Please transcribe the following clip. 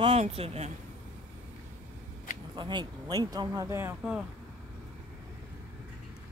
Belong to them. If I ain't linked on my damn car.